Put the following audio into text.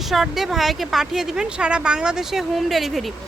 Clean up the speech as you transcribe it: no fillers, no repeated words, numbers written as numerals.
Short দিয়ে ভাইয়াকে পাঠিয়ে দিবেন, সারা বাংলাদেশে হোম ডেলিভারি।